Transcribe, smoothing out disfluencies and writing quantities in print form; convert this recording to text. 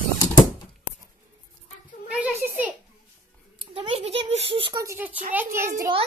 Dobrze, wszyscy. To my już będziemy już kończyć odcinek. Tu jest dron.